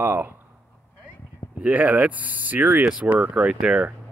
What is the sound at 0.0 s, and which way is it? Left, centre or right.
Speech, right.